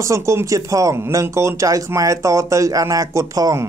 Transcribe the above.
សង្គមជាតិផង និងកូនចៅខ្មែរតទៅអនាគតផង។